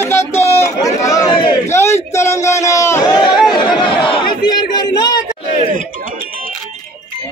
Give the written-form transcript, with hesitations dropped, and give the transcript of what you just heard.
జై తెలంగాణ. కేసీఆర్ గారి నాయకత్వం.